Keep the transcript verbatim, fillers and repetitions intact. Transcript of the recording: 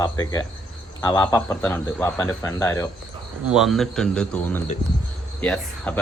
വാപ്പയൊക്കെ, ആ വാപ്പ അപ്പുറത്തനുണ്ട്. വാപ്പാന്റെ ഫ്രണ്ട് ആരോ വന്നിട്ടുണ്ട് തോന്നുന്നുണ്ട്. യെസ്, അപ്പം.